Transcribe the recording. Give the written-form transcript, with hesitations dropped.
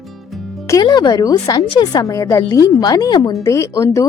ಕೆಲವರು ಸಂಜೆ ಸಮಯದಲ್ಲಿ ಮನೆಯ ಮುಂದೆ ಒಂದು